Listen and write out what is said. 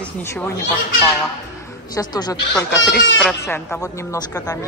Здесь ничего не покупала. Сейчас тоже только 30%. Вот немножко там.